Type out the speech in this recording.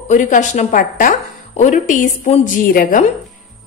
ഒരു കഷ്ണം പട്ട, 1 ടീസ്പൂൺ ജീരകം.